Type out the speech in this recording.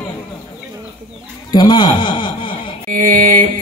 ఏమా?